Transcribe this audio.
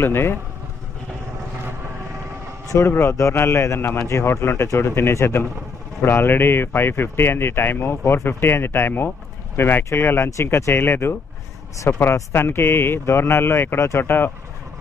ఉంది చూడు బ్రో, దోర్నాల్లో ఏదన్నా మంచి హోటల్ ఉంటే చూడు, తినేసేద్దాం. ఇప్పుడు ఆల్రెడీ 5:50 అయింది టైము, 4:50 అయింది టైము. మేము యాక్చువల్గా లంచ్ ఇంకా చేయలేదు. సో ప్రస్తుతానికి దోర్నాల్లో ఎక్కడో చోట.